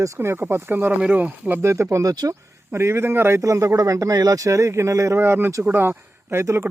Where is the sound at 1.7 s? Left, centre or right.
Right.